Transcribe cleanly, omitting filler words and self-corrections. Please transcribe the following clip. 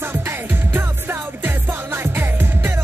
Top star with that spotlight.